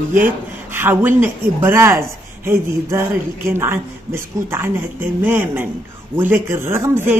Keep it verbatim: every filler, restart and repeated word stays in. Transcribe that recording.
حاولنا إبراز هذه الظاهرة اللي كان مسكوت عنها تماما، ولكن رغم ذلك.